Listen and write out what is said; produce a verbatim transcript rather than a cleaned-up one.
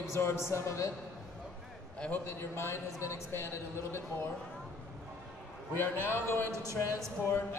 Absorbed some of it. I hope that your mind has been expanded a little bit more. We are now going to transport.